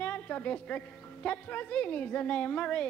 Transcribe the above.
Financial District. Tetrazzini's the name, Marie.